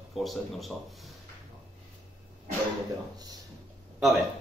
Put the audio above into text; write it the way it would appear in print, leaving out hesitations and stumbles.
Forse, non lo so. Probabilmente no. Vabbè.